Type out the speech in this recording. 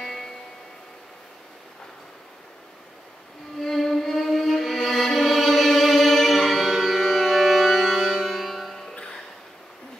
(no speech)